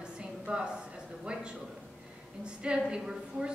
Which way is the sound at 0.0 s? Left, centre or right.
Centre.